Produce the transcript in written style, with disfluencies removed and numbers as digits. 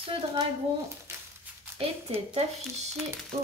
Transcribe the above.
Ce dragon était affiché au